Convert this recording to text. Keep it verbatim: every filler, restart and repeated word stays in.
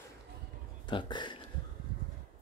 Так.